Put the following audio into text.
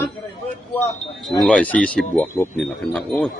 สูง 140 บวกลบนี่ล่ะเพิ่นว่า โอ้ย